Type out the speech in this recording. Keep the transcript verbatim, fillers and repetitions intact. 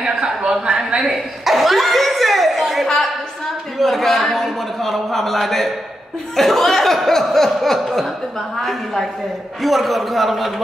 Caught the ball behind me like that. What? He said, Caught something You want to call the corner, want to call behind me like that? What? Something behind me like that. You want to call the corner?